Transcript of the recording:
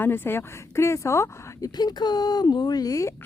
많으세요. 그래서 이 핑크 몰리.